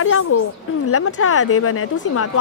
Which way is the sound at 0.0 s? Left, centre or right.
Left.